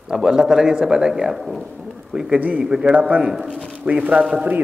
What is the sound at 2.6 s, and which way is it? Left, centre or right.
Speech, centre.